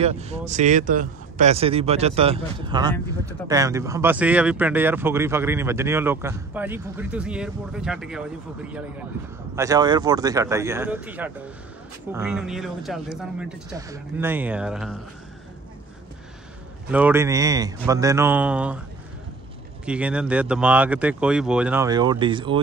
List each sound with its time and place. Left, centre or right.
0.0 s speech: right; by 8.2 s centre
9.6 s speech: centre
16.9 s speech: centre
19.8 s speech: centre